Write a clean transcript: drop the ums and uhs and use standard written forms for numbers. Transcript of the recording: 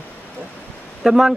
The monkey.